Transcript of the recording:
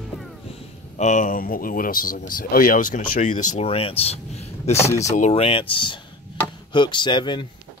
What else was I going to say? Oh yeah, I was going to show you this Lowrance. This is a Lowrance Hook 7.